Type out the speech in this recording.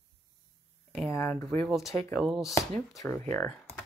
And we will take a little snoop through here.